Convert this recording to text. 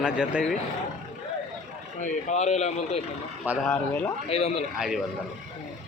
నా జత ఇవి? 16,500తో అయిపోయింది. 16,500. 500.